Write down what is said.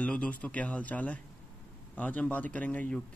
Hello दोस्तों, क्या हाल चाल है। आज हम बात करेंगे।